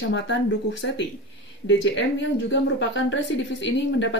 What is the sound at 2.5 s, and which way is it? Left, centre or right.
Speech, left.